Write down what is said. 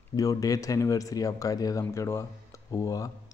ٻيو death anniversary of Quaid Azam ڪهڙو آهي؟ اهو آهي.